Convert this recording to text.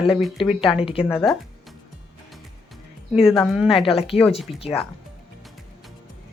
നല്ല വിട്ട് വിട്ടാണ് ഇരിക്കുന്നത്. ഇനി ഇത് നന്നായിട്ട് ഇളക്കി യോജിപ്പിക്കുക.